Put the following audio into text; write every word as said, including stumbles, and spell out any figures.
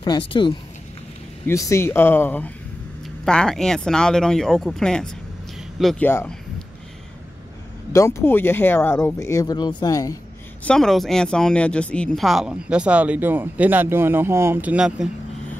Plants too. You see uh fire ants and all that on your okra plants. Look, y'all. Don't pull your hair out over every little thing. Some of those ants on there just eating pollen. That's all they're doing. They're not doing no harm to nothing.